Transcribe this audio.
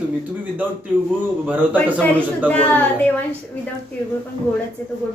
तुम्ही विदाऊट तिळगुळ भरवता कसं म्हणू पण तरी शकता गोड सुद्धा मुलगा? देवांश विदाऊट तिळगुळ पण गोडच आहे, तो गोड.